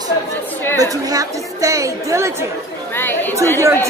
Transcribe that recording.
That's true. But you have to stay diligent to your